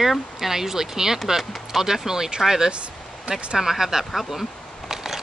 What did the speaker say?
And I usually can't, but I'll definitely try this next time I have that problem.